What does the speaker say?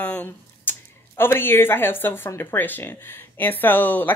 Over the years, I have suffered from depression. And so, like